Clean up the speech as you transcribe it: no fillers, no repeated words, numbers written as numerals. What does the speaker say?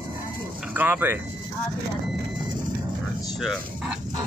कहाँ पे? अच्छा।